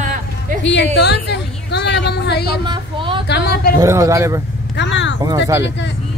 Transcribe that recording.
Y entonces, ¿cómo le vamos a ir? Cama, pero no sale, pues. Cama, usted tiene que...